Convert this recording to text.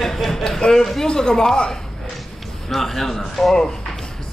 It feels like I'm high. No, hell no. Oh.